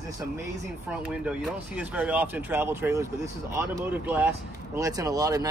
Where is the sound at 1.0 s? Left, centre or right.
Centre.